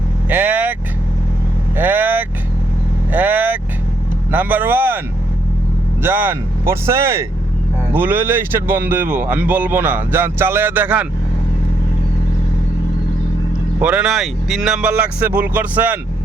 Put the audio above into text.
1 1 1, number 1। যান, পড়ছে? ভুল হইলে স্টেট বন্ধ হইব, আমি বলবো না। যান, চালাইয়া দেখান। পরে নাই। 3 নাম্বার লাগছে, ভুল করছেন।